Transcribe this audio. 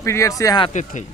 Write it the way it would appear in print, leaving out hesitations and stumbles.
Period से यहाँ आते थे।